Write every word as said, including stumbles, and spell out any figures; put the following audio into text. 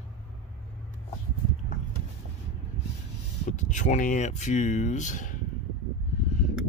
Put the twenty amp fuse.